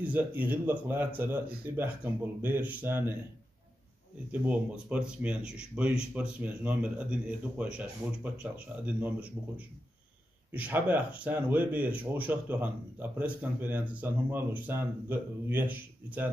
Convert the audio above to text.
Иза и гӀиллакх лацара, и тӀебаьхкина болу бераш царна, и тӀебогӀун болу спортсменаш, уьш бойуш спортсменаш номер один эр ду-кх вай шаьш болчу пачхьалкхашкахь один номерш бу-кх уьш. Уьш хьабаьхкича царна вай бераш вовшах а тоьхна, цхьа пресс-конференци санна хӀума а луш, царна еш, царна.